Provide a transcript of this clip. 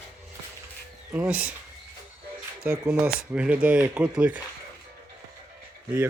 Ось так у нас виглядає котлик. І